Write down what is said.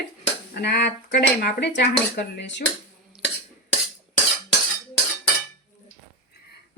અને આ કડાઈમાં આપણે ચાહણી કરી લઈશું.